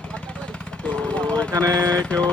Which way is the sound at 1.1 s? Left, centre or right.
Left.